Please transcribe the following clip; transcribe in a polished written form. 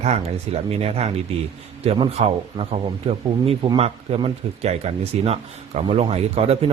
ทางกันสิละมีแนวทางดีๆเตือมันเข้านะครับผมเทื่อผู้มีผู้มักเทื่อมันถึกใจกันจังซี่เนาะก็มาลงให้คือเก่าเด้อพี่น้อง.